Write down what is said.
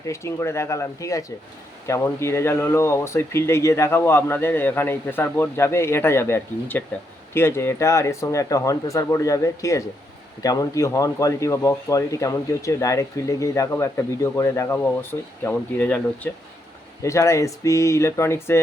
Testing করে দেখালাম, ঠিক আছে। কেমন কী রেজাল্ট হলো অবশ্যই ফিল্ডে গিয়ে দেখাবো আপনাদের। এখানে এই প্রেসার বোর্ড যাবে, এটা যাবে আর কি নিচেরটা, ঠিক আছে। এটা আর এর সঙ্গে একটা horn pressure board যাবে, ঠিক আছে। কেমন কি হর্ন কোয়ালিটি বা বক্স কোয়ালিটি কেমন কী হচ্ছে ডাইরেক্ট ফিল্ডে গিয়ে দেখাবো, একটা ভিডিও করে দেখাবো অবশ্যই কেমন কী রেজাল্ট হচ্ছে। এছাড়া এসপি ইলেকট্রনিক্সে।